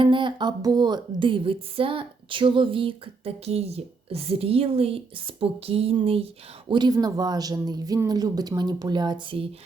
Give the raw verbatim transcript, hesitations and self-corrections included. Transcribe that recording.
Мене або дивиться чоловік такий зрілий, спокійний, урівноважений, він не любить маніпуляцій.